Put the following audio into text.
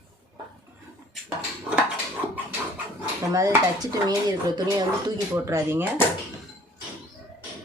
இந்த மாதிரி தச்சுட்டு மீதி இருக்கிற துணியை வந்து தூக்கி போட்டுறாதீங்க.